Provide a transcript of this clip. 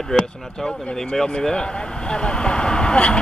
Address, and I told them, and he mailed me that. I like that.